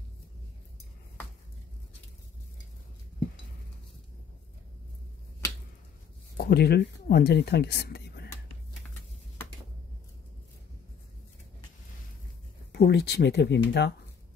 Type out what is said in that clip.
고리를 완전히 당겼습니다. 이번에는 블리치 매듭입니다.